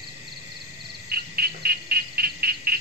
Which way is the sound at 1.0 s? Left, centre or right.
Right.